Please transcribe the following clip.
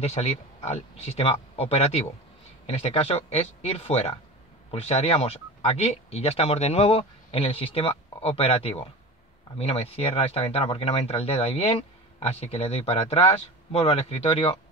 De salir al sistema operativo. En este caso es ir fuera. Pulsaríamos aquí y ya estamos de nuevo en el sistema operativo. A mí no me cierra esta ventana porque no me entra el dedo ahí bien, así que le doy para atrás, vuelvo al escritorio.